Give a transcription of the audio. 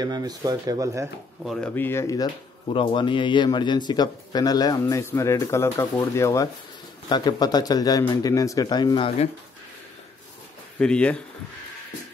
mm square cable है और अभी ये इधर पूरा हुआ नहीं है। ये इमरजेंसी का पैनल है, हमने इसमें रेड कलर का कोड दिया हुआ है ताकि पता चल जाए मेंटेनेंस के टाइम में आगे। फिर ये।